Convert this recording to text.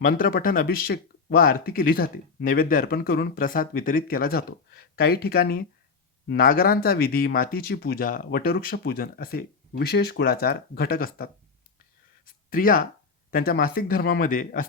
मंत्रपठण, अभिषेक व आरती केली जाते. नैवेद्य अर्पण करून प्रसाद वितरित केला जातो. काही ठिकाणी नागरांचा विधी, मातीची पूजा, वटवृक्ष पूजन असे विशेष कुळाचार घटक असतात. स्त्रिया त्यांच्या मासिक धर्मामध्ये.